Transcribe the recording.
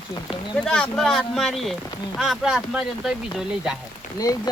કે તો આપણો હાથ મારીએ, આ આપણો હાથ મારીએ ને તોય બીજો લઈ જાહે. લઈ.